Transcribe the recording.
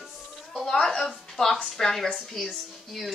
A lot of boxed brownie recipes use